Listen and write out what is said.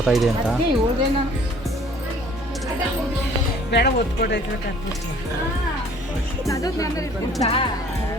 ಇದೆ ಅಂತ. ಬೇಡ, ಒತ್ಕೊಟ್ಟೈತೆ.